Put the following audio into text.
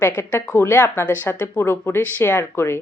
প্যাকেটটা খুলে আপনাদের সাথে পুরোপুরি শেয়ার করি।